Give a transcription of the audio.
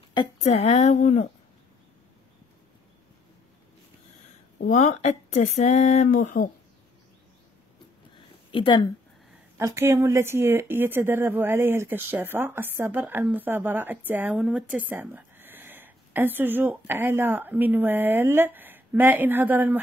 التعاون والتسامح. إذن القيم التي يتدرب عليها الكشافة: الصبر، المثابرة، التعاون والتسامح. أنسج على منوال ما إن هدر.